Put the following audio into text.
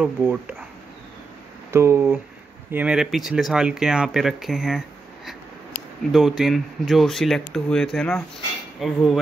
Robot. तो ये मेरे पिछले साल के यहाँ पे रखे हैं 2-3 जो सिलेक्ट हुए थे ना वो।